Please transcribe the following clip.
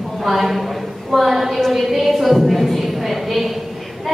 ไว้ One Unity Suspensive Trading.